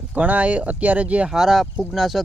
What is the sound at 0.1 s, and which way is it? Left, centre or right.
Speech, right.